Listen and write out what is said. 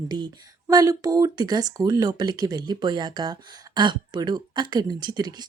వాళ్ళు పూర్తిగా స్కూల్ లోపలికి వెళ్ళిపోయాక అప్పుడు అక్కడి నుంచి తిరిగి.